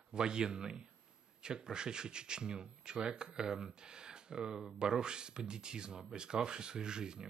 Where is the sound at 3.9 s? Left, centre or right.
Right.